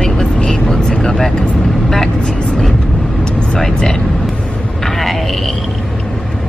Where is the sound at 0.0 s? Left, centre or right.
Centre.